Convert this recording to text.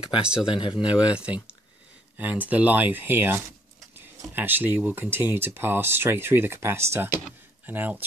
The capacitor will then have no earthing, and the live here actually will continue to pass straight through the capacitor and out.